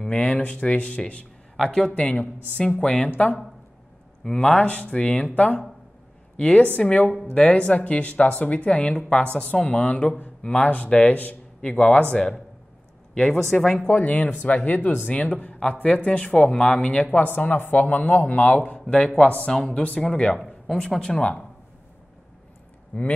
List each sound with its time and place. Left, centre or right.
0.1 s speech: left
4.2 s speech: centre
5.3 s speech: left
13.1 s speech: centre
13.8 s speech: left; by 21.2 s centre
22.9 s speech: left